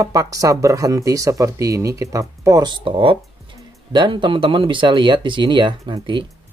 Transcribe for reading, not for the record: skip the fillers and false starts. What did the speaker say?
Paksa berhenti seperti ini, kita force stop. Dan teman-teman bisa lihat di sini ya nanti.